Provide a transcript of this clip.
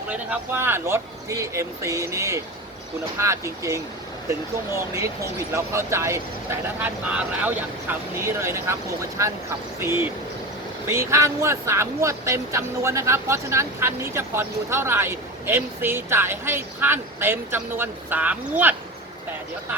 เลยนะครับว่ารถที่ MC นี่คุณภาพจริง ๆ ถึงชั่วโมงนี้โควิดเราเข้าใจ แต่ถ้าท่านมาแล้วอย่างคำนี้เลยนะครับโปรโมชั่นขับฟรี ฟรีค่างวด 3 งวดเต็มจำนวนนะครับ เพราะฉะนั้นคันนี้จะผ่อนอยู่เท่าไหร่ MC จ่ายให้ท่านเต็มจำนวน 3 งวด แต่เดี๋ยวตัด